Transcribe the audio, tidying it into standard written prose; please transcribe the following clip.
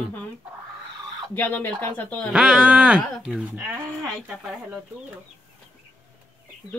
Ya no me alcanza toda la temporada. Ah, ahí está para hacerlo duro.